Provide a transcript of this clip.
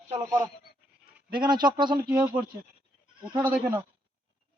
চলো করো, দেখে নাও চক্রাসন কীভাবে করছে, উঠাটা দেখে নাও।